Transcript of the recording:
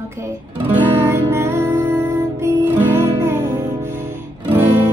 Okay. နိုင်မပြီးနေ။